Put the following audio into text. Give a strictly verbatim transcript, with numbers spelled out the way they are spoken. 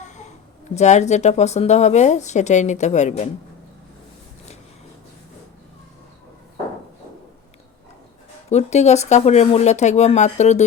যার যেটা পছন্দ হবে সেটাই নিতে পারবেন। প্রতি গজ কাপড়ের মূল্য থাকবে মাত্র দুই।